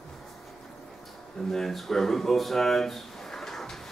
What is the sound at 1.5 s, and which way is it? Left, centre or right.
Speech, centre.